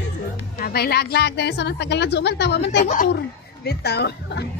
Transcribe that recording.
Abay laglag dahil sa nagtagal na man tawa man tayo motor. Bitaw.